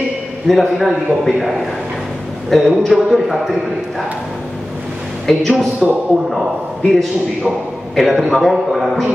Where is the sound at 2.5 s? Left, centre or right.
Centre.